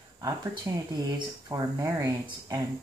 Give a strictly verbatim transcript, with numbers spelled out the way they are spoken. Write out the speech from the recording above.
Opportunities for marriage and